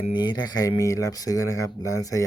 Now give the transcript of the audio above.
นี้ถ้าใครมีรับซื้อนะครับ ร้านสยาม